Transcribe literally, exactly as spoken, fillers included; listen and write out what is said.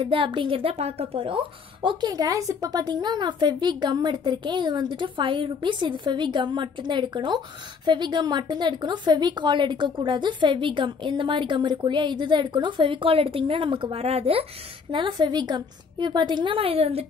அப்படிங்கிறத பார்க்க போகிறோம். ஓகே கைஸ், இப்போ பார்த்தீங்கன்னா நான் ஃபெவி கம் எடுத்திருக்கேன். இது வந்துட்டு ஃபைவ் ருபீஸ். இது ஃபெவி கம் மட்டும்தான் எடுக்கணும். ஃபெவி கம் மட்டும்தான் எடுக்கணும். ஃபெவிகால் எடுக்கக்கூடாது. ஃபெவி கம் இந்த மாதிரி கம் இருக்கும் இல்லையா, இதுதான் எடுக்கணும். ஃபெவிகால் எடுத்திங்கன்னா நமக்கு வராது. அதனால் ஃபெவி கம். இப்போ பார்த்தீங்கன்னா நான் இதை வந்துட்டு